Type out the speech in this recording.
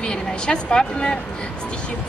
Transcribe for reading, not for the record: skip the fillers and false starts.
Уверена. Сейчас папины стихи.